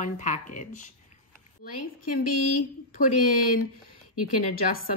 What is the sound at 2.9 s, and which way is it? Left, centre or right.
Speech, left.